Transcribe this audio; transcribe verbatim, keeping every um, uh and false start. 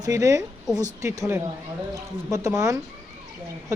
মাহফিলে উপস্থিত হলেন। বর্তমান।